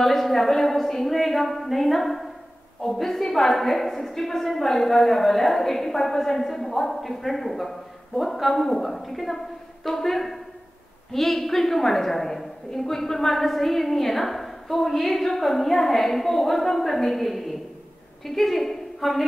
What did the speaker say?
Knowledge level है वो same रहेगा? नहीं ना, ऑब्वियस सी बात है 60% वाले का लेवल है 85% से बहुत डिफरेंट होगा, बहुत कम होगा, ठीक है ना। तो फिर ये इक्वल क्यों माने जा रहे हैं? इनको इक्वल मानना सही नहीं है ना। तो ये जो कमियां हैं इनको ओवरकम करने के लिए, ठीक है जी, हमने।